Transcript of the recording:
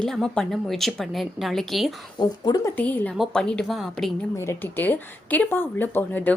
இல்லாமல் பண்ண முயற்சி பண்ண, நாளைக்கு உன் குடும்பத்தையே இல்லாமல் பண்ணிடுவான் அப்படின்னு மிரட்டிட்டு கிருபா உள்ளே போனதும்.